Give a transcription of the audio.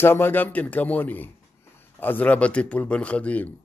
שמה גם כן כמוני, עזרה בטיפול בנכדים.